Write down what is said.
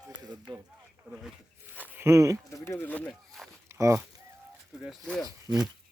হুম। Video করলাম না। হ্যাঁ। একটু রেস্ট লইয়া। হুম।